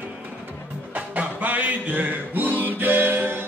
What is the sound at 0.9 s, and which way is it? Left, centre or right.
Music, right.